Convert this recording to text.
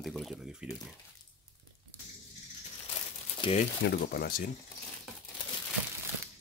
Nanti gue lanjut lagi videonya. Oke, ini udah gue panasin.